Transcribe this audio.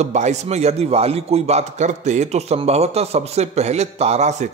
22 में यदि वाली कोई बात करते तो संभवतः सबसे पहले तारा से।